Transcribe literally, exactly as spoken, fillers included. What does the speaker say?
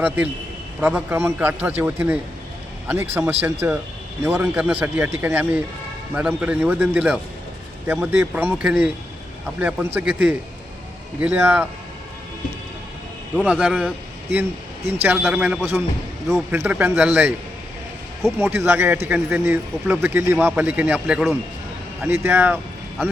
शहरातील प्रभाग क्रमांक अठराच्या वतीने अनेक समस्यांचं निवारण करण्यासाठी या ठिकाणी आम्ही मॅडमकडे निवेदन दिलं. त्यामध्ये प्रामुख्याने आपल्या पंचक येथे गेल्या दोन हजार तीन तीन चार दरम्यानपासून जो फिल्टर पॅन झालेला आहे, खूप मोठी जागा या ठिकाणी त्यांनी उपलब्ध केली महापालिकेने आपल्याकडून आणि त्या.